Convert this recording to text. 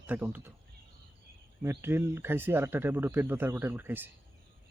থাকে অন্তত। মেট্রিল খাইছি, আর একটা ট্যাবলেট পেট ব্যথার একটা ট্যাবলেট খাইছি।